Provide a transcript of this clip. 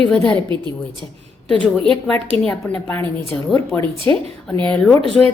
વધારે પીતી હોય છે. તો જુઓ, એક વાટકીની આપણને પાણીની જરૂર પડી છે અને લોટ જોઈએ.